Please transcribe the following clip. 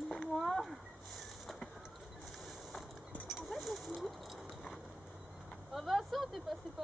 Moi. En fait, c'est où? Oh Vincent, t'es passé par